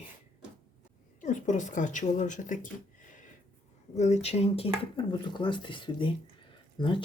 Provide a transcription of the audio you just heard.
Ось порозкачувала вже такі величенькі. Тепер буду класти сюди на.